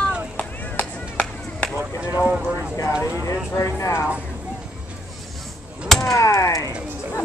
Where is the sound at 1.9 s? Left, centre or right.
Right.